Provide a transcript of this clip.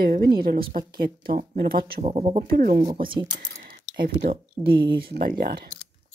Deve venire lo specchietto, me lo faccio poco poco più lungo così evito di sbagliare.